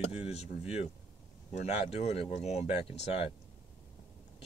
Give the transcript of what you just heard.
Do this review. We're not doing it. We're going back inside.